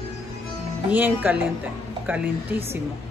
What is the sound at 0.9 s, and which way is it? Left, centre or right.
A woman's voice, centre.